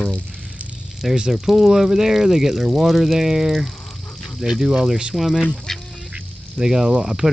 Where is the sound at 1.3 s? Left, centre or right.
Centre.